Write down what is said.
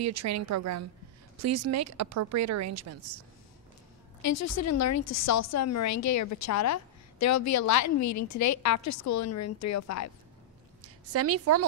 A training program. Please make appropriate arrangements. Interested in learning to salsa, merengue, or bachata? There will be a Latin meeting today after school in room 305. Semi-formal.